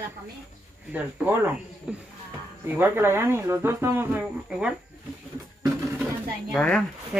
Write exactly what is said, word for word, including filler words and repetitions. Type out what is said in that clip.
Del colon. Igual que la Yani, los dos estamos igual. Vaya.